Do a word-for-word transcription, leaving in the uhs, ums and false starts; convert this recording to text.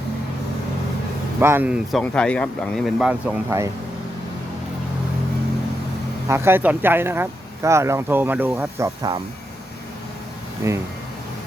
บ้านทรงไทยครับ หลังนี้เป็นบ้านทรงไทย หากใครสนใจนะครับ ก็ลองโทรมาดูครับสอบถาม นี่